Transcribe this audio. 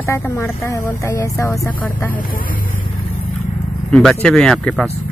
है तो मारता है, बोलता है ऐसा वैसा करता है। तो बच्चे भी हैं आपके पास?